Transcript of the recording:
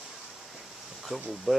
A couple